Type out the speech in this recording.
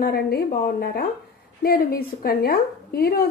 ఉన్నారండి? బాగున్నారా? నేను మీ సుకన్య. ఈరోజు